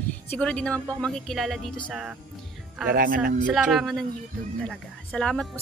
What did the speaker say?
Siguro di naman po ako makikilala dito sa Larangan ng YouTube. Sa larangan ng YouTube talaga. Salamat po.